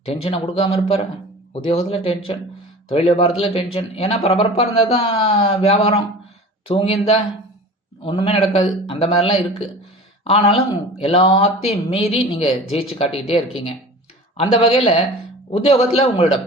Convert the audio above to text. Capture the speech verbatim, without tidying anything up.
டென்ஷனை கொடுக்காம இருப்பாரா? உத்தியோகத்தில் டென்ஷன், தொழில் வியாபாரத்தில் டென்ஷன். ஏன்னா பரபரப்பாக இருந்தால் தான் வியாபாரம், தூங்கியிருந்தா ஒன்றுமே நடக்காது. அந்த மாதிரிலாம் இருக்குது. ஆனாலும் எல்லாத்தையும் மீறி நீங்கள் ஜெயிச்சு காட்டிக்கிட்டே இருக்கீங்க. அந்த வகையில் உத்தியோகத்தில் உங்களோட.